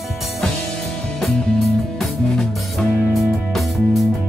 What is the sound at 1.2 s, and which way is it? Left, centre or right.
Music, centre.